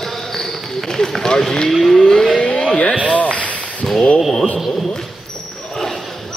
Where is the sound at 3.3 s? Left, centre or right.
Left.